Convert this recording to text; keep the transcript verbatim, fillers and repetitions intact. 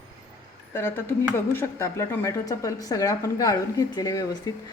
तर आता तुम्ही बघू शकता, आपला टोमॅटोचा पल्प सगळा आपण गाळून घेतलेला व्यवस्थित.